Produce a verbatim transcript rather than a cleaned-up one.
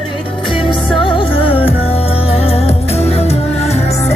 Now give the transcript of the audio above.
Ettim salına.